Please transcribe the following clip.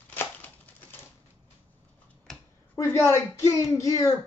We've got a Game Gear